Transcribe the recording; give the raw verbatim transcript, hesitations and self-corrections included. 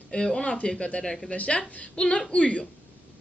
on altıya kadar arkadaşlar. Bunlar uyuyor.